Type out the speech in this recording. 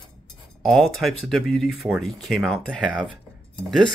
All types of WD-40 came out to have this